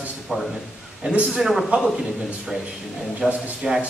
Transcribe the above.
Department. And this is in a Republican administration, and Justice Jackson.